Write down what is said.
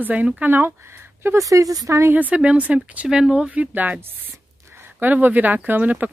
Aí no canal, para vocês estarem recebendo sempre que tiver novidades. Agora eu vou virar a câmera para